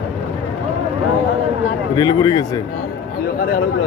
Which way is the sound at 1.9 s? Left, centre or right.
Centre.